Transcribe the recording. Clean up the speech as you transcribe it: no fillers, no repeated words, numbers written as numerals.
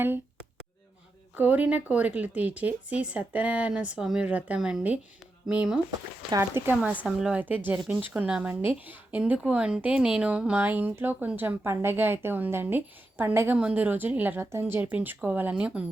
కోరిన కోరికలు తీర్చే శ్రీ సత్యనారాయణ స్వామి వ్రతం అండి. మేము కార్తీక మాసంలో అయితే జరిపించుకున్నామండి. ఎందుకు అంటే నేను మా ఇంట్లో కొంచెం పండగ అయితే ఉందండి. పండగ ముందు రోజు ఇలా వ్రతం జరిపించుకోవాలని ఉంది.